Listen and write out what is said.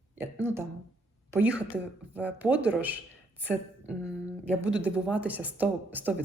Ну, там, поїхати в подорож, це я буду дивуватися 100%.